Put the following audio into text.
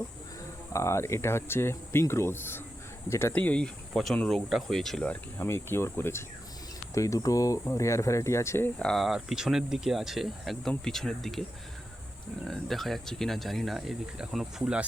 আর এটা হচ্ছে পিঙ্ক রোজ, যেটাতেই ওই পচন রোগটা হয়েছিল আর কি, আমি কিওর করেছি। তো এই দুটো রেয়ার ভ্যারাইটি আছে। আর পিছনের দিকে আছে, একদম পিছনের দিকে দেখা যাচ্ছে কিনা জানি না, এদিকে এখনও ফুল।